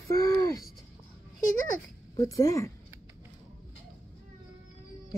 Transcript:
First. Hey, look. What's that?